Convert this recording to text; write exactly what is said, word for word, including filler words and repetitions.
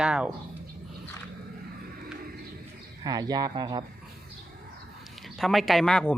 เก้า หายากนะครับ ถ้าไม่ไกลมากผม